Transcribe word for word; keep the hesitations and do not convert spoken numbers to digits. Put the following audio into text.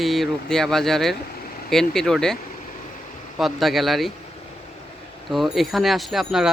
রূপদিয়া বাজারের এনপি রোডে পদ্মা গ্যালারি। তো এখানে আসলে আপনারা।